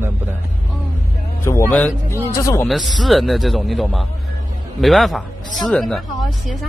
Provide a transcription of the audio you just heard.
能不能。就我们，这是我们私人的这种，你懂吗？没办法，私人的。好好协商。